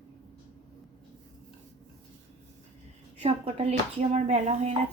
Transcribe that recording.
সব কটা লেচি আমার বেলা হয়ে গেছে।